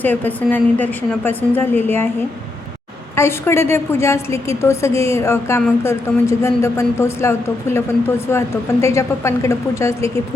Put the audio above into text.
सेवेपासून आणि दर्शनापासून झालेली आहे. आयुषकडे देवपूजा असली की तो सगळी कामं करतो, म्हणजे गंध पण तोच लावतो, फुलं पण तोच वाहतो. पण त्याच्या पप्पांकडे पूजा असली की.